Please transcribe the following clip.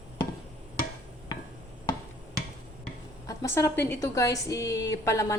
At masarap din ito guys ipalaman.